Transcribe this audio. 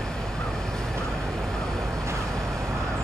(no speech)